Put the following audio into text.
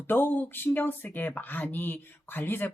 더욱 신경 쓰게 많이 관리제.